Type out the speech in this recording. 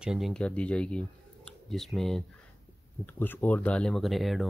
Changing कर दी जाएगी, जिसमें कुछ और दालें वगैरह ऐड हों।